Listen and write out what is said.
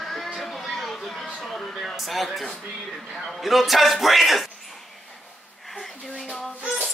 Sacked him. You don't touch breathers! Doing all this.